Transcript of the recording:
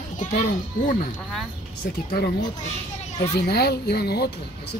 Ocuparon una, se quitaron otra. Al final iban a otra. Así.